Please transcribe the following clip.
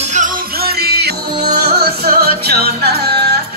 गाउँभरि सोचो ना।